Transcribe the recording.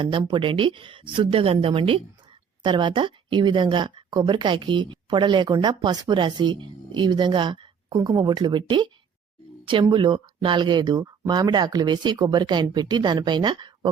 గంధం పొడి అండి, శుద్ధ గంధం అండి. తర్వాత ఈ విధంగా కొబ్బరికాయకి పొడ లేకుండా పసుపు రాసి ఈ విధంగా కుంకుమ బొట్లు పెట్టి చెంబులో 4-5 మామిడి ఆకులు వేసి కొబ్బరికాయను పెట్టి దానిపైన.